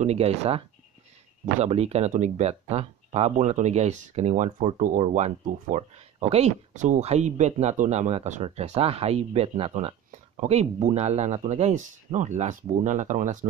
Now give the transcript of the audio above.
To ni guys ha. Busa balikan na to ni bet ha. Pahabol na to ni guys kaning 142 or 124. Okay, so high bet na to na mga kaswertres ha. High bet na to na. Okay, bunala na to na guys. No, last bunala karon alas.